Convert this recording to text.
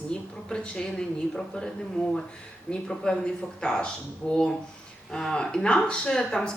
Ні про причини, ні про передумови, ні про певний фактаж. Бо інакше там.